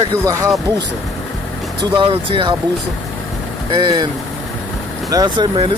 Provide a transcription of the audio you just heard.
Is a Hayabusa, 2010 Hayabusa, and like I say, man, this.